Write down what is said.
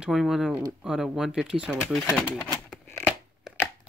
21 out of 150, so 370.